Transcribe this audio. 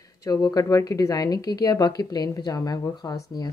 जो वो कटवर्क की डिज़ाइनिंग की गई है, बाकी प्लेन पजामा है, कोई ख़ास नहीं है।